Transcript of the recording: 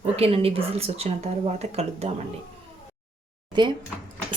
ఓకేనండి, విజిల్స్ వచ్చిన తర్వాత కలుద్దామండి. అయితే.